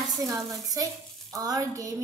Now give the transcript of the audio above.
Last thing I'd like to say, our gaming.